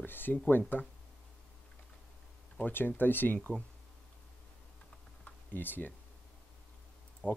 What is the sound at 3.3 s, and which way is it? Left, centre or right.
Speech, centre.